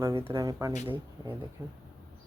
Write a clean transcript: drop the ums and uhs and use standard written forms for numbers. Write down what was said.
ভিতরে আমি পানি দিই, এই দেখেন।